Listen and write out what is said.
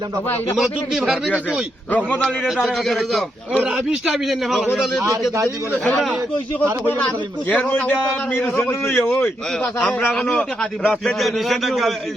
তোমার যুক্তি পারবি না তুই? রহমত আলীর তার কাছে রাখতো। রহমত আলী দেখে দেখে দিব না। এর মধ্যে মীর হোসেন লইয়া ওই আমরা কোনো রাস্তায় নিষেধাজ্ঞা।